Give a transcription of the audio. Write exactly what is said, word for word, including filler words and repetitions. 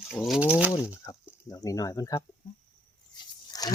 โอ้นครับ ดอกนี้หน่อยเพิ่นครับ